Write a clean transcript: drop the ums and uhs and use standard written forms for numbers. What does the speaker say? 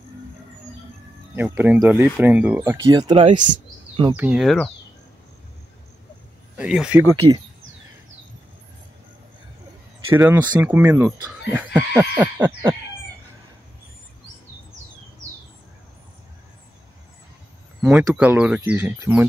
Eu prendo ali, prendo aqui atrás, no pinheiro. E eu fico aqui, tirando 5 minutos. Muito calor aqui, gente, muito.